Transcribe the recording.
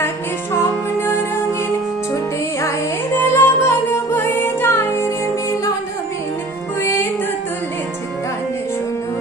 স্বপ্ন রঙিন, ছুটে আয় রে লগন বয়ে যায় রে মিলন বিন, হয়ে তো তুলেছে তান। শোনো।